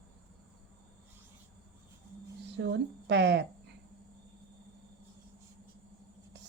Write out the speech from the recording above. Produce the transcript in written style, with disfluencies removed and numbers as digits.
08